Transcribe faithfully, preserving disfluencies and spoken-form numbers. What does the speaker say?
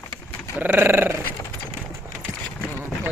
Brrr.